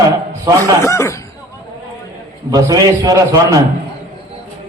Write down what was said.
Sonna, Basaveshwara Sonna.